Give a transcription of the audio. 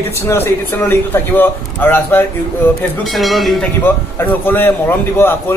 YouTube channel আছে, YouTube চেনেলৰ লিংকটো থাকিব আৰু ৰাজবাৰ ফেচবুক চেনেলৰ লিংক থাকিব আৰু সকলোৱে মৰম দিব। আকৌ।